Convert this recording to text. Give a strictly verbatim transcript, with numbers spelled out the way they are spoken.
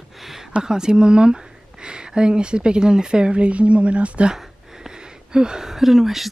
I can't see my mum. I think this is bigger than the fear of losing your mum in Asda. Oh, I don't know where she's